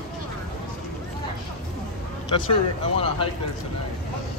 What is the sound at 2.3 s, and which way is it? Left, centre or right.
Speech, centre.